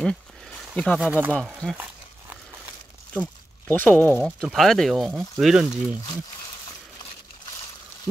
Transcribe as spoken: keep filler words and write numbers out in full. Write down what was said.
응? 이 봐봐 봐봐. 응? 좀 보소. 좀 봐야 돼요. 응? 왜 이런지. 응?